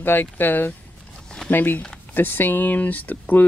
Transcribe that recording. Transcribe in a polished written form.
Like the, maybe the seams, the glue.